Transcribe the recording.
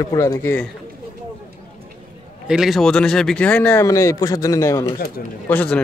পুরা নাকি? এগুলো কি সব ওজন হিসেবে বিক্রি হয় না মানে পোষার জন্য নেয় মানুষ? পোষার জন্য।